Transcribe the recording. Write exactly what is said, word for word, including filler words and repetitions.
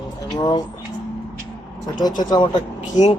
এবং এটা হচ্ছে আমার একটা কিং।